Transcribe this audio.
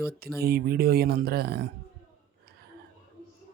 ಇವತ್ತಿನ ಈ ವಿಡಿಯೋ ಏನಂದರೆ.